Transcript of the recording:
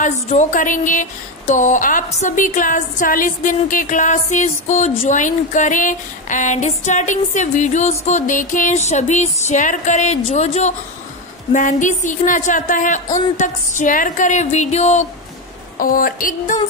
आज ड्रॉ करेंगे। तो आप सभी क्लास 40 दिन के क्लासेस को ज्वाइन करें एंड स्टार्टिंग से वीडियोस को देखें, सभी शेयर करें, जो जो मेहंदी सीखना चाहता है उन तक शेयर करें वीडियो और एकदम।